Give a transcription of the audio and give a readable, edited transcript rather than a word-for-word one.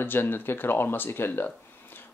Jannatga kira olmas ekanlar.